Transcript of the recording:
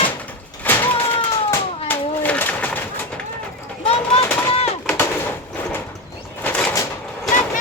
Ôi, ơi. Mong, mong, mong.